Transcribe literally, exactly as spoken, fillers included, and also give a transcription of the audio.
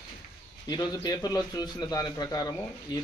ఈరోజు పేపర్లో చూసిన దాని ప్రకారము ఈ.